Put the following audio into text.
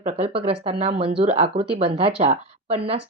प्रकल्पग्रस्तांना मंजूर आकृतीबंधाच्या 50.